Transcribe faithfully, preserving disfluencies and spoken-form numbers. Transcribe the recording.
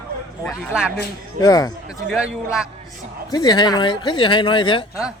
โหดอีกล้านหนึ่ง เออ ก็สิเหลืออยู่ละ คือสิให้หน่อยคือสิให้หน่อยแท้ ฮะ